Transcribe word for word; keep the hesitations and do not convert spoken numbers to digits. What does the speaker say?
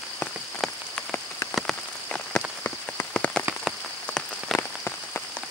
(no speech)